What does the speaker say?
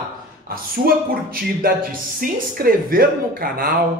a sua curtida, de se inscrever no canal.